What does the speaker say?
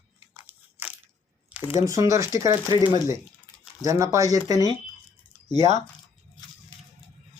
एकदम सुंदर स्टिकर आहेत 3Dमधले. ज्यांना पाहिजे त्यांनी या.